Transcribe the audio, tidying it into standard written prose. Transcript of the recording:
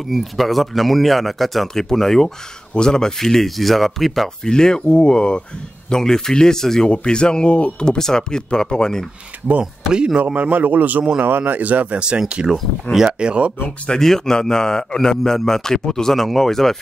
Par exemple, namoni awa na kati ya entrepôt na yo, oza na bafilet, ezalaka prix par filet ou donc les filets opesa yango to bopesaka prix par rapport à nini? Bon, prix normalement, lokola ozomona wana, eza 25 kilo ya Europe. Donc c'est à dire na entrepôt toza nango awa eza.